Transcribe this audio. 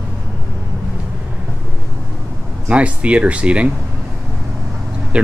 Nice theater seating. They're